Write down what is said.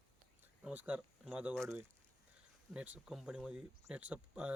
नमस्कार, मी माधव गाडवे, नेटसर्फ कंपनीमध्ये नेटसर्फ.